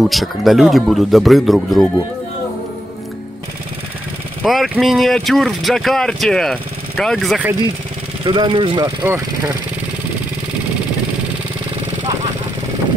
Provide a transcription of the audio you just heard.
Лучше, когда люди будут добры друг к другу. Парк миниатюр в Джакарте. Как заходить туда нужно? О.